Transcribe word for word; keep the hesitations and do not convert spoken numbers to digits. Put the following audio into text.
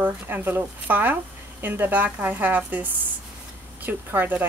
Envelope file. In the back I have this cute card that I